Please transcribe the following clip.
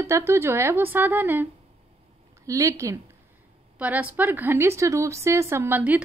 तत्व जो है वो साधन है, लेकिन परस्पर घनिष्ठ रूप से संबंधित।